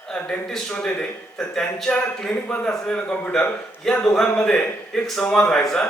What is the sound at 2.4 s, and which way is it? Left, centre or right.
Speech, left.